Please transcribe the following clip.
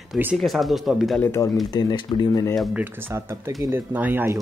तो इसी के साथ दोस्तों अब विदा लेते हैं और मिलते हैं नेक्स्ट वीडियो में नए अपडेट के साथ। तब तक के लिए इतना ही। आई।